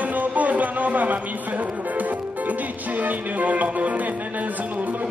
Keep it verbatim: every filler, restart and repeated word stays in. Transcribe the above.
N'obodo n'ọba amamife, ndị ichie niile nọ nọ na-enene ezinụlọ.